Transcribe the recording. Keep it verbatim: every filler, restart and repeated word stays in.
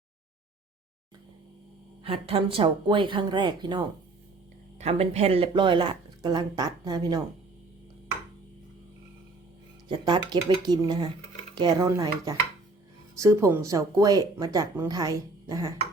หัดทำเฉาก๊วยครั้งแรกพี่น้อง ทำเป็นแผ่นเรียบร้อยละกำลังตัดนะพี่น้อง จะตัดเก็บไว้กินนะคะ แก้ร้อนในจ้ะ ซื้อผงเฉาก๊วยมาจากเมืองไทยนะคะ